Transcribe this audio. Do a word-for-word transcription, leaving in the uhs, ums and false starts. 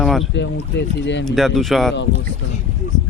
আমার। দেড় দুশো হাত। অবস্থা।